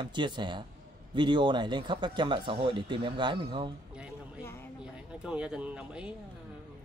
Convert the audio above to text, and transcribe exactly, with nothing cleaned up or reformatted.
Em chia sẻ video này lên khắp các trang mạng xã hội để tìm em gái mình không? Dạ em đồng ý. Dạ, em đồng Dạ, nói chung là gia đình đồng ý.